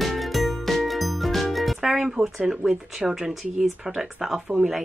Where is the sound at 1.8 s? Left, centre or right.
Centre.